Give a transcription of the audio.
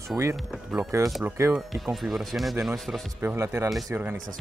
Subir, bloqueo, desbloqueo y configuraciones de nuestros espejos laterales y organización.